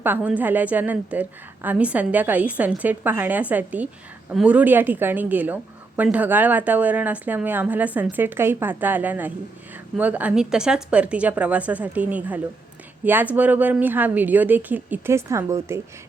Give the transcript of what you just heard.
पाहून झाल्याच्या नंतर आम्ही संध्याकाळी सनसेट पाहण्यासाठी मुरुड या ठिकाणी गेलो, पण ढगाळ वातावरण असल्यामुळे आम्हाला सनसेट काही पाहता आला नाही. मग आम्ही तशाच परतीच्या प्रवासासाठी निघालो. याचबरोबर मी हा व्हिडिओ देखील इथेच थांबवते.